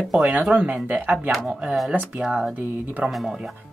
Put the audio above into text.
E poi naturalmente abbiamo la spia di promemoria.